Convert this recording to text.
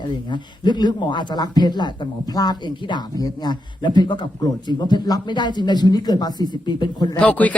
อะไรอย่างเงี้ยลึกๆหมออาจจะรักเพชรแหละแต่หมอพลาดเองที่ด่าเพชรไงแล้วเพชรก็กลับโกรธจริงว่าเพชรรับไม่ได้จริงในชีวิตนี้เกิดมา 40 ปีเป็นคนแรก โทรคุย